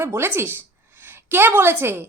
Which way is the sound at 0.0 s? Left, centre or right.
Right.